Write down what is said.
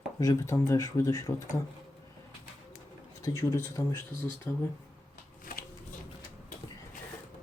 Żeby tam weszły do środka. W te dziury, co tam jeszcze zostały.